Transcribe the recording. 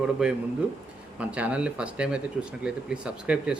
చూడబోయే ముందు మన ఛానల్ని ఫస్ట్ టైం అయితే చూసినట్లయితే ప్లీజ్ సబ్స్క్రైబ్ చేసుకోండి.